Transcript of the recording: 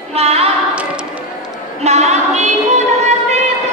মা, মা কি।